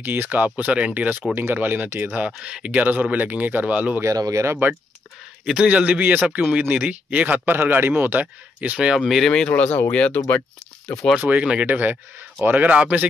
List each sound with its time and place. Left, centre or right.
0.0 s a man's voice: right
2.3 s a man's voice: centre
4.0 s speech: right
5.4 s a man's voice: centre
9.5 s speech: left
11.1 s a man's voice: right